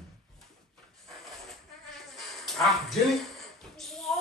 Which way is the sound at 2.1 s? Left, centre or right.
Centre.